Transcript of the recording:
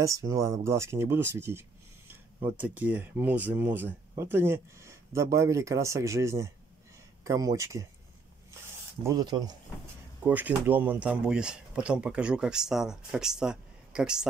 Ну ладно, в глазки не буду светить. Вот такие музы. Вот они добавили красок жизни. Комочки. Будут он, кошкин дом он там будет. Потом покажу, как станет.